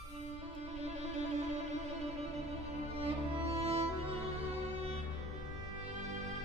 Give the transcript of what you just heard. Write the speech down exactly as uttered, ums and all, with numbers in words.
(no speech)